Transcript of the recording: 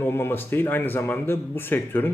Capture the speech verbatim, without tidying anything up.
Olmaması değil, aynı zamanda bu sektörün